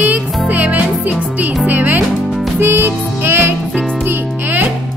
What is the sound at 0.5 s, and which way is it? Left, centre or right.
Music, right.